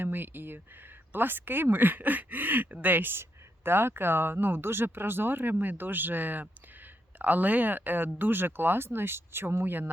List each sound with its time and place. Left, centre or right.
0.0 s speech: right